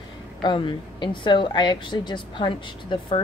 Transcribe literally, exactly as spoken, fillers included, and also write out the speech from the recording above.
Um, and so I actually just punched the first.